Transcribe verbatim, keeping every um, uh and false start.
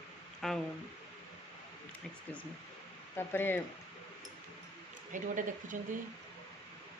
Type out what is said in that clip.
ଆଉ ଏକ୍ସକ୍ୟୁଜ୍ ମି, ତାପରେ ଏଇଠି ଗୋଟେ ଦେଖୁଛନ୍ତି।